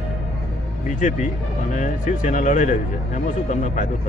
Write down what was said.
BJP અને શિવસેના લડાઈ રહ્યું છે, એમાં શું તમને ફાયદો થશે?